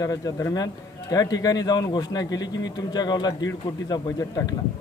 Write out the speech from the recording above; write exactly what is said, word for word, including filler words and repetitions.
प्रचाराच्या दरम्यान त्या ठिकाणी जाऊन घोषणा केली की मी तुमच्या गावाला दीड कोटीचा बजेट टाकला.